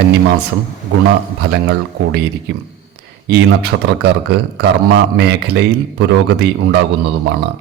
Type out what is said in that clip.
കന്നിമാസം ഗുണഫലങ്ങൾ കൂടിയിരിക്കും. ഈ നക്ഷത്രക്കാർക്ക് കർമ്മ മേഖലയിൽ പുരോഗതി ഉണ്ടാകുന്നതുമാണ്.